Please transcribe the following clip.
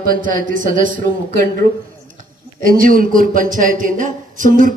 ಪಂಚಾಯತಿ ಸದಸ್ಯರು, ಮುಖಂಡರು, NG Hulkur ಪಂಚಾಯತಿಯಿಂದ ಸುಂದೂರ್.